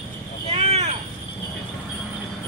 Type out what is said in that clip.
Nnyaa.